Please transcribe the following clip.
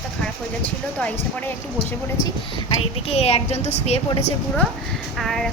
খারাপ হয়ে যাচ্ছিলো, তো এসে পরে একটু বসে পড়েছি। আর এদিকে একজন তো শুয়ে পড়েছে পুরো। আর।